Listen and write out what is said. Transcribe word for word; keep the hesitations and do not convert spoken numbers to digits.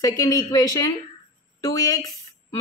Second equation two x.